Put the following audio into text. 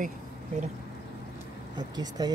Mira, aquí está.